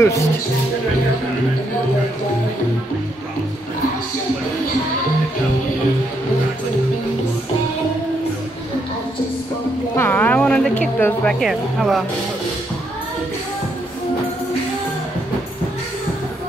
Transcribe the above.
Boost. Aw, I wanted to kick those back in. Oh well.